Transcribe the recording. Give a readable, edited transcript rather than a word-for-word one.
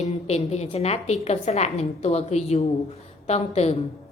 N เป็นพยัญชนะติดกับสระหนึ่งตัวคือ U ต้องเติม